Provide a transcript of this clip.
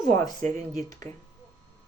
Ховався він, дітки.